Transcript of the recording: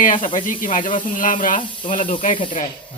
या सापाची की माझ्यापासून लांब राहा, तुम्हाला धोका आहे, खतरा आहे.